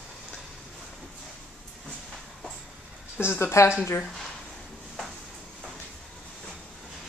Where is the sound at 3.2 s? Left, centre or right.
Left.